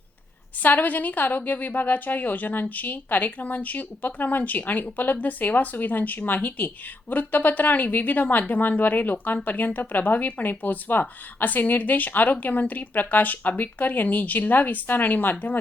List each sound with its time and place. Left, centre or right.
0.6 s a woman's voice: left